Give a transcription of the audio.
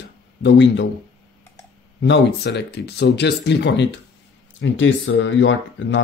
the window. Now it's selected, so just click on it in case you are not.